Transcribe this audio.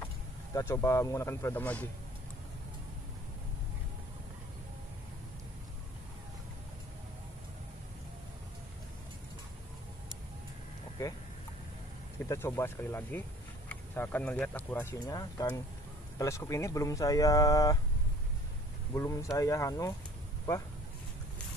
Kita coba menggunakan peredam lagi. Oke, kita coba sekali lagi. Saya akan melihat akurasinya, dan teleskop ini belum saya.